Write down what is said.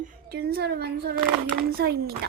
윤서를 만서로의 윤서입니다.